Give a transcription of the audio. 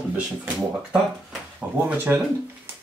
باش نفهموا أكثر، هو مثلا.